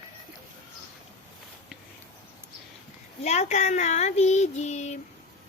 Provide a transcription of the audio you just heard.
Lâlkan abicim.